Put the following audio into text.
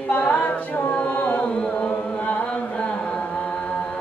Pachamama.